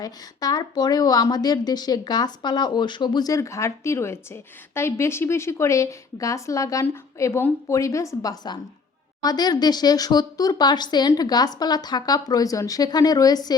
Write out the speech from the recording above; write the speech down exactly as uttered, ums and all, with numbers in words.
তারপরেও আমাদের দেশে গাছপালা ও সবুজের ঘাটতি রয়েছে। তাই বেশি বেশি করে গাছ লাগান এবং পরিবেশ বাঁচান। আমাদের দেশে সত্তর পার্সেন্ট গাছপালা থাকা প্রয়োজন, সেখানে রয়েছে।